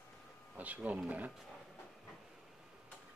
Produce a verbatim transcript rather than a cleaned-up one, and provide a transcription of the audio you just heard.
알 수가 없네.